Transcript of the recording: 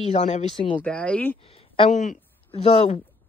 On every single day, and the